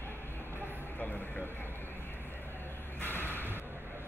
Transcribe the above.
Tallinna.